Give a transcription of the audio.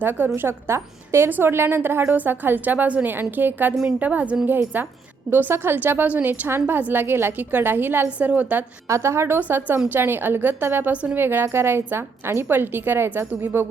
करू शकता. तेल सोडल्यानंतर हा डोसा खालच्या बाजूने आणखी एखाद मिनटं भाजून घ्यायचा. डोसा खालच्या बाजूने छान भाजला गेला की कडाही लालसर होतात. आता हा डोसा चमच्याने अलगद तव्यापासून वेगळा करायचा आणि पलटी करायचा. तुम्ही बघू.